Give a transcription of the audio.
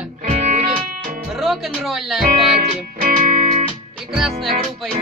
Будет рок-н-ролльная party. Прекрасная группа.